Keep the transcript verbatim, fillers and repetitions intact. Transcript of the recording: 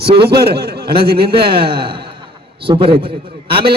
Super Annaji, ನಿಂದ super ಐತಿ. ಆಮೇಲೆ.